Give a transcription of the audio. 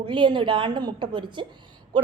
ഉള്ളിയൊന്നും ഇടാണ്ട് മുട്ട പൊരിച്ച്.